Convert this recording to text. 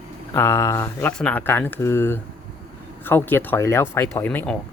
ลักษณะอาการก็คือ เข้าเกียร์ถอยแล้วไฟถอยไม่ออก